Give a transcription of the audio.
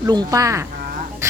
ลุงป้า